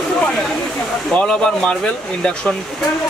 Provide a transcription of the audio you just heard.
All over marble induction.